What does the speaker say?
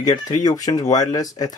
You get three options: wireless,